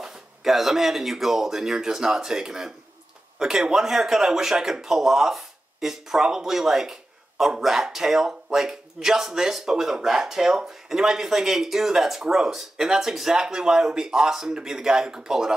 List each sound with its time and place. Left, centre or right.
0.0 s speech: centre